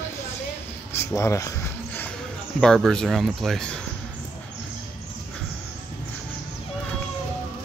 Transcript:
There's a lot of barbers around the place.